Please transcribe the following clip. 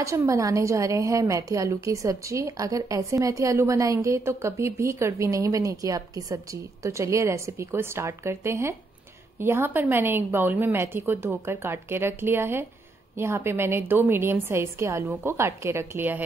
आज हम बनाने जा रहे हैं मेथी आलू की सब्जी। अगर ऐसे मेथी आलू बनाएंगे तो कभी भी कड़वी नहीं बनेगी आपकी सब्जी। तो चलिए रेसिपी को स्टार्ट करते हैं। यहाँ पर मैंने एक बाउल में मेथी को धोकर काट के रख लिया है। यहाँ पे मैंने दो मीडियम साइज़ के आलूओं को काट के रख लिया है।